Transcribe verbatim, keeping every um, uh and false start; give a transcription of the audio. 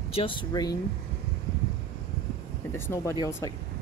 Just rain. And there's nobody outside.